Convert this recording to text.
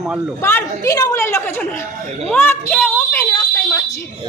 মারলো? তৃণমূলের লোকের জন্য মদ খেয়ে ওপেন রাস্তায় মারছে।